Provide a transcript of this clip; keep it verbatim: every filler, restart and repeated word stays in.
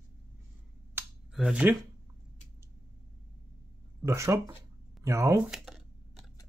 Energy. Dachop. Meow.